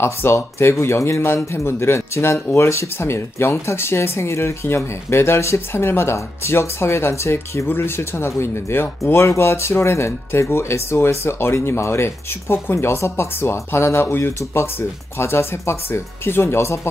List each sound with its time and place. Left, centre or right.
0.0 s speech: left